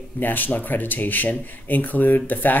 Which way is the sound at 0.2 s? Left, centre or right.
Left.